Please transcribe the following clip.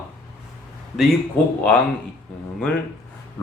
근데 이 곡왕을